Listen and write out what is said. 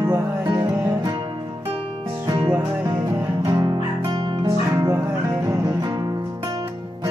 Who I am. It's who I am. It's who I am.